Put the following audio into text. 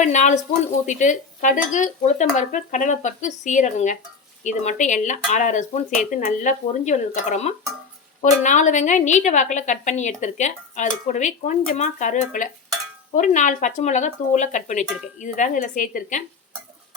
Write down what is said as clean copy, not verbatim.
4 spoon ஊற்றிட்டு கடுகு, உளுத்தம்பருப்பு, கடலைப்பருப்பு, சீரகங்க இது மட்டும் எல்லாம் 6 6 ஸ்பூன் சேர்த்து நல்லா பொரிஞ்சு வந்ததுக்கப்புறமா ஒரு 4 வெங்காயம் நீட்டை வாக்கில் கட் பண்ணி எடுத்திருக்கேன். அது கூடவே கொஞ்சமாக கருவேப்பிலை, ஒரு 4 பச்சை மிளகா தூளாக கட் பண்ணி வச்சுருக்கேன். இதுதாங்க இதில் சேர்த்துருக்கேன்.